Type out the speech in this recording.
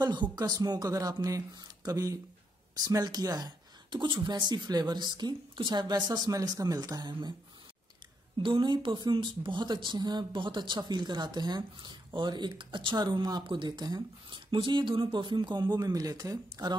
हुक्का स्मोक अगर आपने कभी स्मेल किया है तो कुछ वैसी फ्लेवर इसकी, कुछ वैसा स्मेल इसका मिलता है हमें। दोनों ही परफ्यूम्स बहुत अच्छे हैं, बहुत अच्छा फील कराते हैं और एक अच्छा अरोमा आपको देते हैं। मुझे ये दोनों परफ्यूम कॉम्बो में मिले थे।